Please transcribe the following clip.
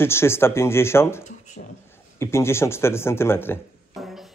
3350 i 54 cm.